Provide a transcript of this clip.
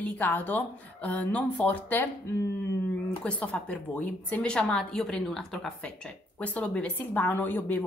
Delicato, non forte, questo fa per voi. Se invece amate, io prendo un altro caffè, cioè questo lo beve Silvano, io bevo.